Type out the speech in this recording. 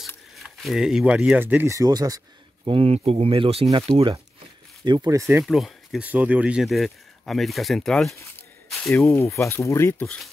Iguarias deliciosas com cogumelos in natura. Eu, por exemplo, que sou de origem de América Central, eu faço burritos.